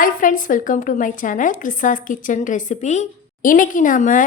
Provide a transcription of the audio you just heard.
Hi friends, welcome to my channel Krisha's kitchen recipe. இன்றைக்கி நாம்